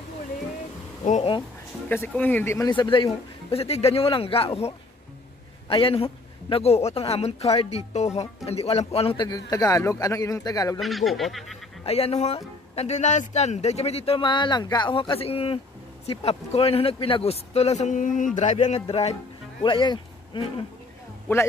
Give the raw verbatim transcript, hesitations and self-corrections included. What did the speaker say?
Oo. Kasi kung hindi man sabi tayo, kasi tignan nyo langga ho. Ayan ho. Naguot ang amon car dito ho. Hindi ko alam kung anong tag Tagalog, anong ilang Tagalog ng guot. Ayan ho. Nandun na stranded kami dito mga langga ho kasi si Popcorn ho nagpinagusto lang sa drive yung drive. Wala yan. Mm-mm. Wala.